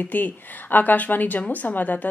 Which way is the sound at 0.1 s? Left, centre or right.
Left.